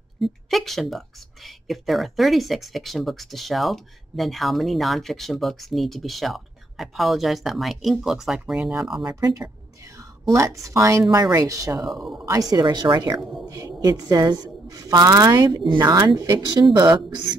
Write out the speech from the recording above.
fiction books. If there are 36 fiction books to shelve, then how many nonfiction books need to be shelved? I apologize that my ink looks like ran out on my printer. Let's find my ratio. I see the ratio right here. It says 5 nonfiction books.